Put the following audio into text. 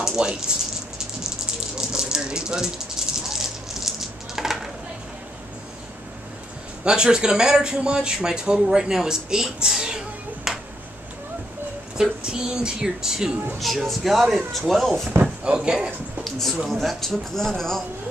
White. You want to come in here and eat, buddy? Not sure it's going to matter too much. My total right now is 8. 13 to your 2. Just got it. 12. Okay. So that took that out.